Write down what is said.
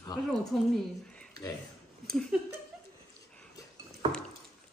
这是我聪明。哎。